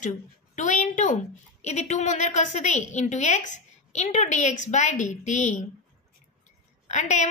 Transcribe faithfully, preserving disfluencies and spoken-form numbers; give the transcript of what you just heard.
Two into ఇది two ముందరకు వస్తుంది into x into dx by dt అంటే.